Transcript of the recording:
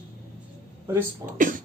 Response.